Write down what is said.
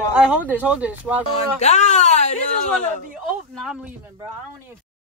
I hold this, hold this. Oh, God. He just wanna be over. Nah, I'm leaving, bro. I don't even.